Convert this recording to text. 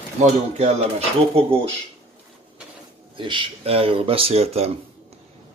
Nagyon kellemes, ropogós, és erről beszéltem.